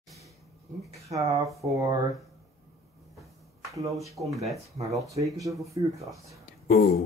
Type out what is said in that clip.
Ik ga voor close combat, maar wel twee keer zoveel vuurkracht. Oeh.